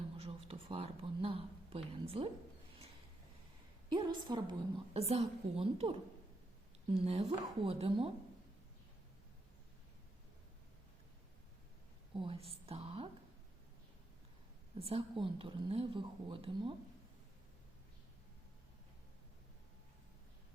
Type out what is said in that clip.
Жовту фарбу на пензлик і розфарбуємо. За контур не виходимо. Ось так. За контур не виходимо.